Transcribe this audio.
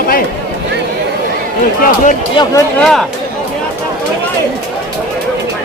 ไป เกี่ยวขึ้น เกี่ยวขึ้น เออ